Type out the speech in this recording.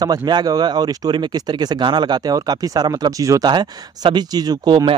समझ में आ गया होगा। और स्टोरी में किस तरीके से गाना लगाते हैं और काफ़ी सारा मतलब चीज़ होता है, सभी चीज़ों को मैं।